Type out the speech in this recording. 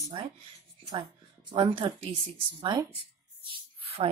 By 5, 136 by 5.